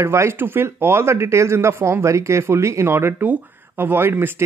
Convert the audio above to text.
Advised to fill all the details in the form very carefully in order to avoid mistakes.